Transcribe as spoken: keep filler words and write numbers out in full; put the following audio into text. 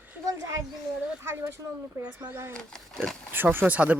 কি বল ঝাড় দিল, দেখো থালি বাসন অমনি করে মাজা হয়নি। সবসময় ছাদের।